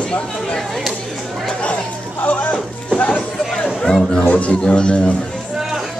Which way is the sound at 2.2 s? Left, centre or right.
Left.